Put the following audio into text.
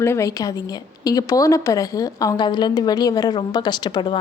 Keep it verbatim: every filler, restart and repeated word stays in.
வைக்காதீங்க. நீங்கள் போன பிறகு அவங்க அதுலேருந்து வெளியே வர ரொம்ப கஷ்டப்படுவாங்க.